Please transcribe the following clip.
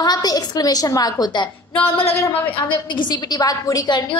वहाँ पे exclamation mark होता है। नॉर्मल अगर हमें अपनी घिसी पिटी बात पूरी करनी हो।